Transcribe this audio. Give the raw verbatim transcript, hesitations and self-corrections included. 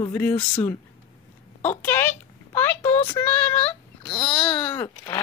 Video soon. Okay, bye, Ghost Mama.